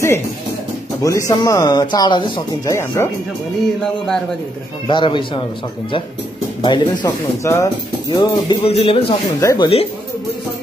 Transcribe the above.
भोलिसम्म चाडा चाहिँ सकिन्छ है हाम्रो? सकिन्छ भोलि लगभग 12 बजीभित्र। 12 बजीसम्म सकिन्छ। भाइले पनि सक्नुहुन्छ, यो विपुलजीले पनि सक्नुहुन्छ है भोलि।